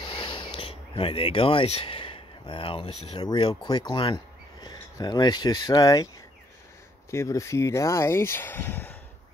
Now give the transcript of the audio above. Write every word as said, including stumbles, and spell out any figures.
Hey there guys. Well, this is a real quick one. But let's just say, give it a few days.